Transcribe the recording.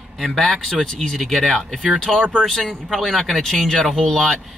and back, so it's easy to get out. If you're a taller person, you're probably not going to change out a whole lot.